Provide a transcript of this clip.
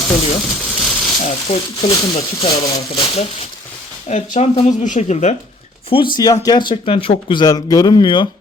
Oluyor. Evet, kılıfını da çıkaralım arkadaşlar. Evet, çantamız bu şekilde. Full siyah gerçekten çok güzel görünmüyor.